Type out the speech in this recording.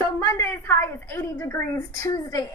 So Monday's high is 80 degrees, Tuesday